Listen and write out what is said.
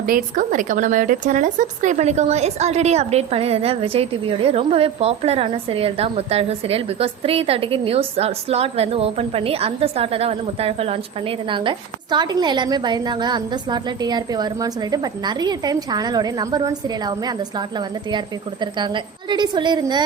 அப்டேட்ஸ்க்கு மறக்காம நம்ம யூடியூப் சேனலை சப்ஸ்கிரைப் பண்ணிக்கோங்க. S, already update பண்ணியிருந்தேன். விஜய் டிவியோடைய ரொம்பவே பாப்புலரான சீரியல் தான் Muthazhagu serial. Because 3:30க்கு news slot வந்து ஓப்பன் பண்ணி அந்த ஸ்லாட்டில் தான் வந்து முத்தழகு லான்ச் பண்ணியிருந்தாங்க. ஸ்டார்டிங்கில் எல்லாருமே பயந்தாங்க, அந்த ஸ்லாட்டில் டிஆர்பி வருமான்னு சொல்லிட்டு. பட் நிறைய டைம் சேனலோட நம்பர் 1 சீரியலாகவுமே அந்த ஸ்லாட்டில் வந்து டிஆர்பி கொடுத்துருக்காங்க. ஆல்ரெடி சொல்லியிருந்தேன்.